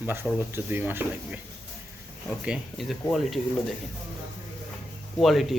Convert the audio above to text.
বা সর্বোচ্চ 2 মাস লাগবে। ওকে, এই যে কোয়ালিটিগুলো দেখেন, কোয়ালিটি।